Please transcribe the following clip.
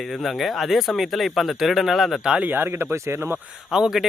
இருந்தாங்க. அதே சமயத்தில் இப்போ அந்த திருடனால அந்த தாலி யார்கிட்ட போய் சேரணுமோ அவங்க கிட்டே.